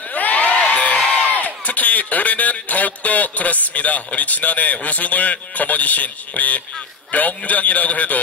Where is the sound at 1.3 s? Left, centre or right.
Left.